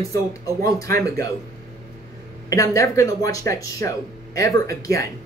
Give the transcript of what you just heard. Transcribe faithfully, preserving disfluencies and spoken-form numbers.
Canceled a long time ago. And I'm never gonna watch that show ever again.